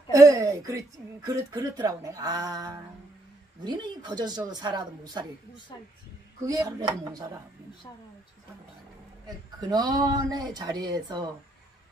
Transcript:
예, 그렇더라고 내가. 아, 우리는 이 거저서 살아도 못 살아. 못 살지. 그게 하루라도 못 살아. 못 살아요. 근원의 자리에서.